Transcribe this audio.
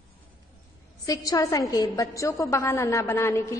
शिक्षण संकेत, बच्चों को बहाना न बनाने के।